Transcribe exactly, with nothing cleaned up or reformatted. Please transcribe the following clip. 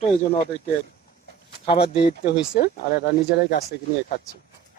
এই জন্য ওদেরকে খাবার দিয়ে দিতে হয়েছে, আর এরা নিজেরাই গাছ থেকে নিয়ে খাচ্ছে।